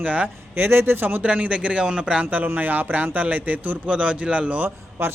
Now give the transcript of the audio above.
ఏదైతే సముద్రానికి దగ్గరగా ఉన్న ప్రాంతాలు ఉన్నాయో ఆ ప్రాంతాల్లో అయితే తూర్పుగోదావరి జిల్లాలో.